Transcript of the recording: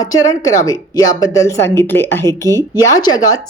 आचरण करावे याबद्दल सांगितले आहे की या जगात.